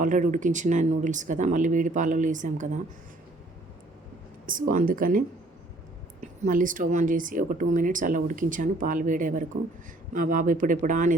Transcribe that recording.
Already ఉడికించిన noodles కదా, మళ్ళీ వేడి పాలలో వేసాం కదా, సో అందుకని మళ్ళీ స్టవ్ ఆన్ చేసి ఒక 2 మినిట్స్ అలా ఉడికించాను పాలు వేడే వరకు. మా బాబు ఎప్పుడెప్పుడా అని.